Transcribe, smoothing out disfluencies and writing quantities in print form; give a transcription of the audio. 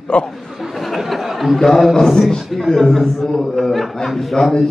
Oh. Egal, was ich spiele, es ist so eigentlich gar nicht.